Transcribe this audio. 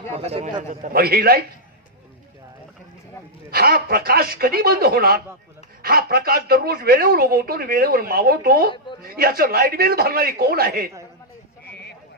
मग ही लाईट, हा प्रकाश कधी बंद होणार? हा प्रकाश दररोज वेळेवर उगवतो आणि वेळेवर मावळतो. याचं लाईट बिल भरणारी कोण आहे?